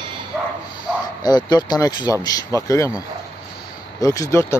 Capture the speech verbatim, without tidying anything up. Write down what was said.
Evet, dört tane öksüz varmış. Bak görüyor musun? Öksüz dört tane.